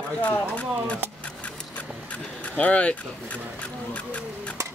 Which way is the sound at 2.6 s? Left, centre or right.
Left.